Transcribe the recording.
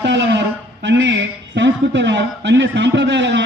వారు, అన్ని సంస్కృత వారు, అన్ని సాంప్రదాయాల వారు.